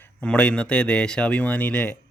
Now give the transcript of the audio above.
നമ്മുടെ ഇന്നത്തെ ദേശാഭിമാനിയിലെ